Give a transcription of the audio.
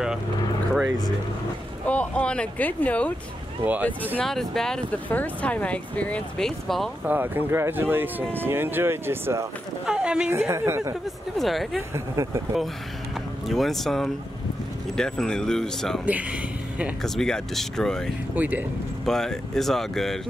Crazy. Well, on a good note, this was not as bad as the first time I experienced What? baseball. Oh, congratulations. You enjoyed yourself. It was all right. Oh, you win some, you definitely lose some. Because we got destroyed. We did. But it's all good.